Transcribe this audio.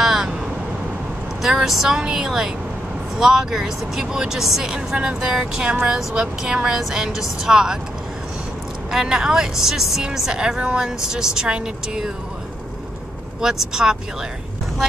There were so many, like, vloggers that people would just sit in front of their cameras, web cameras, and just talk. And now it just seems that everyone's just trying to do what's popular.